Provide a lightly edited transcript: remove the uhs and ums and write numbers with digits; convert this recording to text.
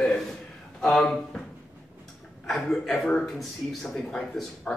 Have you ever conceived something quite this